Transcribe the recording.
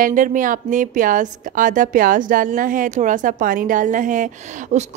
Blender में आपने प्याज, आधा प्याज डालना है, थोड़ा सा पानी डालना है, उसको।